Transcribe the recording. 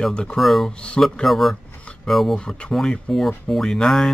You have the Crow slipcover available for $24.49.